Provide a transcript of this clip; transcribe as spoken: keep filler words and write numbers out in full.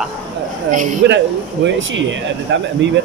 အဲဝတ်တဲ့ဝယ်ရှိရင်ဒါပေမဲ့အမေပဲ။